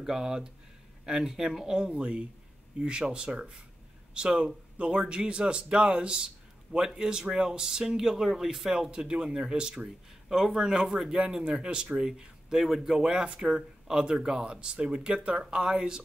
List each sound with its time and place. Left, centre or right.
0.0 s speech: centre
1.8 s speech: right
11.5 s speech: right